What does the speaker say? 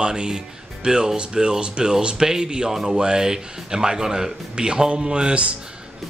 Money, bills, bills, bills, baby on the way. Am I going to be homeless?